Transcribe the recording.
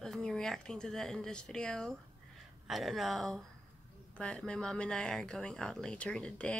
Of me reacting to that in this video. I don't know. But my mom and I are going out later in the day.